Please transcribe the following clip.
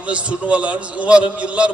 Turnuvalarınız umarım yıllar